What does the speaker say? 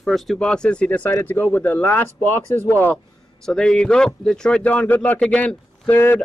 First two boxes, he decided to go with the last box as well. So there you go, Detroit Don, good luck again. Third.